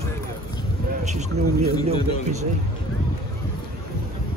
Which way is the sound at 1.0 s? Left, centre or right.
Right.